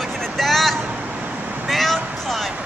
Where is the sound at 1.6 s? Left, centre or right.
Centre.